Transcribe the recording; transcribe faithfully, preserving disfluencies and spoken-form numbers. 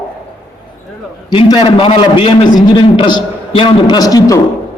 ತಿಂತಾ ಇರೋದು ನಾನಲ್ಲ. B M S engineering trust ಏನೊಂದು ಟ್ರಸ್ಟ್ ಇತ್ತು.